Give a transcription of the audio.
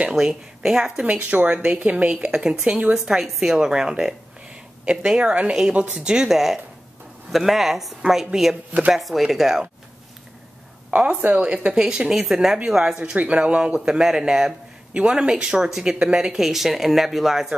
They have to make sure they can make a continuous tight seal around it. If they are unable to do that, the mask might be the best way to go. Also, if the patient needs a nebulizer treatment along with the MetaNeb, you want to make sure to get the medication and nebulizer